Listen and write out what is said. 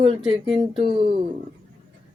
বলছে, কিন্তু।